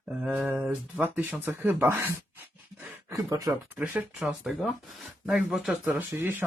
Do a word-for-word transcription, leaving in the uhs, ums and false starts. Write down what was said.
E, z dwa tysiące chyba, chyba trzeba podkreślać, trzynastego na Xbox trzysta sześćdziesiąt.